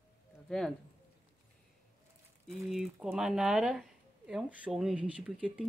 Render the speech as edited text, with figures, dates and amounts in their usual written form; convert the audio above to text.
Tá vendo? E Colmanara é um show, né, gente? Porque tem